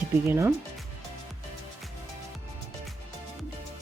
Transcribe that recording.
യോജിപ്പിക്കണം.